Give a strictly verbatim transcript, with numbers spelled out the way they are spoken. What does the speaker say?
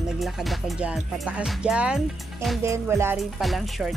Naglakad ako dyan, pataas dyan, and then wala rin palang short.